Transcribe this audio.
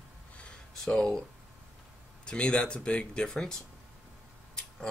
So to me, that's a big difference.